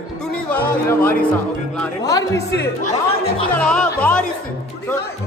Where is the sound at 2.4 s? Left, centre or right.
Left.